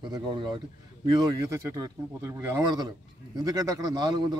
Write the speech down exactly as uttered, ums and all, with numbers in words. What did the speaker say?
పెద్ద గౌడు కాబట్టి మీదో ఈత చెట్టు పెట్టుకుని పోతాడు. ఇప్పుడు కనబడతలేవు, ఎందుకంటే అక్కడ నాలుగు వందల.